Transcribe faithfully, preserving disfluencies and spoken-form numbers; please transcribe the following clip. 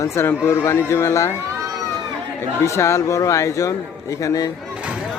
বাঞ্ছারামপুর বাণিজ্য মেলা এক বিশাল বড় আয়োজন এখানে।